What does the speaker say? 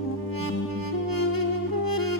(no speech)